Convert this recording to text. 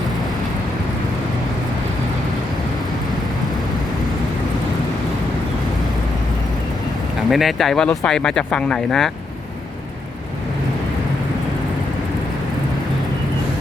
ไม่แน่ใจว่ารถไฟมาจากฝั่งไหนนะ